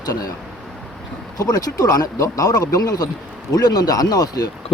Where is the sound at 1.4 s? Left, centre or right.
Left.